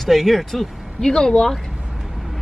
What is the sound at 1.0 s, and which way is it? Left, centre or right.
Speech, left.